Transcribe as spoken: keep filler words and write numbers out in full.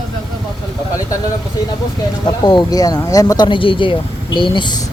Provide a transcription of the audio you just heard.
Papalitan na ng kusina, boss, kaya nang wala. Kapogi ano. Ayan motor ni J J oh. Linis.